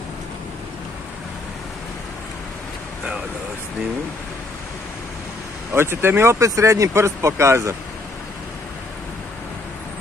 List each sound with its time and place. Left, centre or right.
5.7 s speech: right
6.4 s speech: right